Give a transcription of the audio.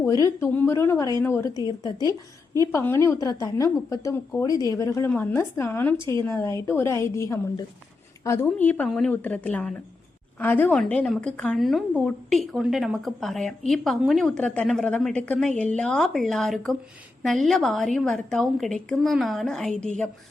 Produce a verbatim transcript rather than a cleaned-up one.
ഒരു തുമ്പുരു എന്ന് പറയുന്ന ഒരു തീർത്ഥത്തിൽ ഈ പങ്കുനി ഉത്രത്തന്നെ മുപ്പത്തി മുക്കോടി ദേവരുകളും വന്ന് സ്നാനം ചെയ്യുന്നതായിട്ട് ഒരു ഐതിഹ്യമുണ്ട്. അതും ഈ പങ്കുനി ഉത്രത്തിലാണ്. അതുകൊണ്ട് നമുക്ക് കണ്ണും പൂട്ടി കൊണ്ട് നമുക്ക് പറയാം, ഈ പങ്കുനി ഉത്രത്തന്നെ വ്രതമെടുക്കുന്ന എല്ലാ പിള്ളേർക്കും നല്ല ഭാര്യയും ഭർത്താവും കിടക്കുന്നതാണ് ഐതിഹ്യം.